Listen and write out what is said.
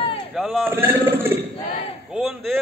जवाहरलाल नेहरू की। कौन देश?